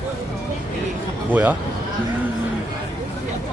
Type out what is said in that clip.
뭐야?